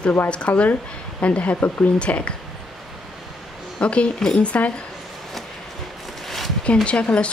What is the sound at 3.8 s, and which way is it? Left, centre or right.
Speech, left.